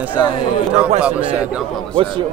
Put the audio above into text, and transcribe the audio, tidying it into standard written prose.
Don't publish that. Don't publish that.